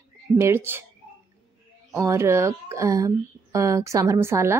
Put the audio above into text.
मिर्च और सांभर मसाला।